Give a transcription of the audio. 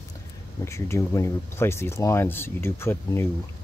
Make sure you do, when you replace these lines, you do put new